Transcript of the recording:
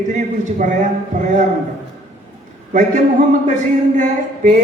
എഴുത്തിനെ കുറിച്ച് പറയാറുണ്ട്. വൈക്കം മുഹമ്മദ് ബഷീറിന്റെ.